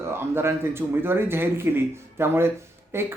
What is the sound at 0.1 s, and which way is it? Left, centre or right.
Speech, right.